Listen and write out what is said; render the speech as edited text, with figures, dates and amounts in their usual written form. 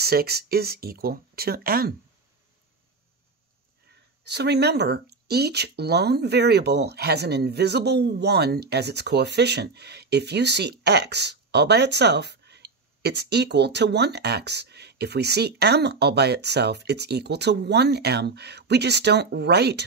6 is equal to n. So remember, each lone variable has an invisible 1 as its coefficient. If you see x all by itself, it's equal to 1x. If we see m all by itself, it's equal to 1m. We just don't write